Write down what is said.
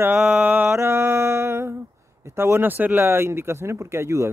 Está bueno hacer las indicaciones porque ayudan.